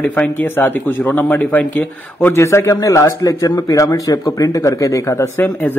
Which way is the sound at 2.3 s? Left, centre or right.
Left.